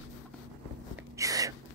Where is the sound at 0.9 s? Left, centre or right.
Centre.